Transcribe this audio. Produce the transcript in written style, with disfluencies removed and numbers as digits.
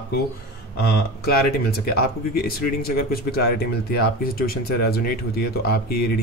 आपको क्लैरिटी मिल सके आपको, क्योंकि इस रीडिंग से अगर कुछ भी क्लैरिटी मिलती है, आपकी सिचुएशन से रेजोनेट होती है, तो आपकी ये रीडिंग।